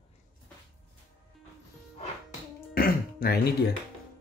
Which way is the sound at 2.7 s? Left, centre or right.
Left.